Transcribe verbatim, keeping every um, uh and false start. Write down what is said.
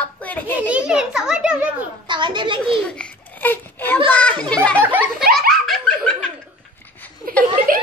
Apa ni? Lilin tak padam lagi. Tak padam lagi. Eh, eh apa?